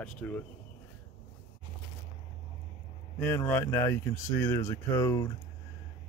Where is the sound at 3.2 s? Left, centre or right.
Centre.